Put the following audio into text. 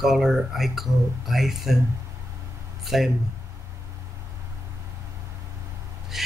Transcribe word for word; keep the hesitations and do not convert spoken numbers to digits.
Color icon iTheme theme.